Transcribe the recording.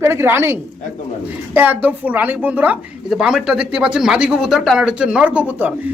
এটা কি রানিং? একদম রানিং। একদম ফুল রানিং বন্ধুরা। এই যে বামেরটা দেখতে পাচ্ছেন মাদি কবুতর, টানার হচ্ছে নর কবুতর।